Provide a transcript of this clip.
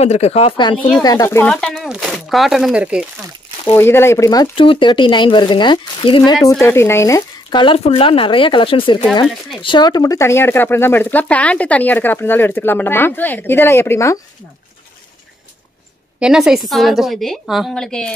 வந்திருக்கு. Half hand, full hand அப்படின்னு. காட்டனும் இருக்கு. காட்டனும் இருக்கு. ஓ, இதெல்லாம் எப்படிமா? 239 வருதுங்க. இதுவுமே 239. கலர்ஃபுல்லா நிறைய கலெக்ஷன்ஸ் இருக்குங்க. ஷர்ட் மட்டும் தனியா எடுக்கிற அப்படி இருந்தாலும் எடுத்துக்கலாம். பேண்ட் தனியா எடுக்கிற அப்படி இருந்தாலும் எடுத்துக்கலாம். மேடமா, இதெல்லாம் எப்படிமா? என்ன சைஸ்? இது உங்களுக்கு.